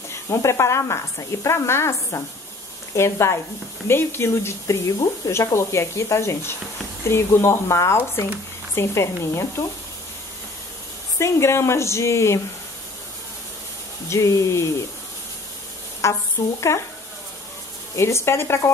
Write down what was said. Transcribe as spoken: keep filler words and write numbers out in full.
Vamos preparar a massa. E pra massa, é, vai meio quilo de trigo. Eu já coloquei aqui, tá, gente? Trigo normal, sem, sem fermento. cem gramas de, de açúcar. Eles pedem pra colocar